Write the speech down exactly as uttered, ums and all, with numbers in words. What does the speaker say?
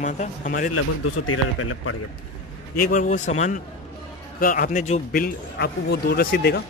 था हमारे लगभग दो सौ तेरह रुपये पड़ गया। एक बार वो सामान का आपने जो बिल आपको वो दो रसीद देगा।